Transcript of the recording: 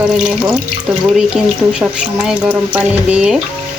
করে নেব। তো বড়ি কিন্তু সব সময় গরম পানি দিয়ে।